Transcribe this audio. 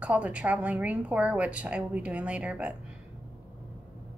Called a traveling ring pour, which I will be doing later, but.